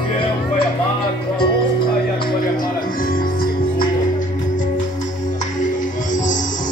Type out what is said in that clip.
Fiel, Pai amado, a honra e a glória para ti, Senhor.